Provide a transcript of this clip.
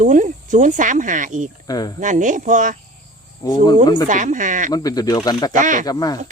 0035อีก เออ นั่นนี่พอ โอ้มันเป็น 035 มันเป็นตัวเดียวกันแต่กลับไปกลับมา